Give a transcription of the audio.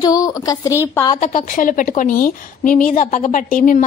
ఒక స్త్రీ పాత కక్షలు పెట్టుకొని మీ మీద పగబట్టి మిమ్మల్ని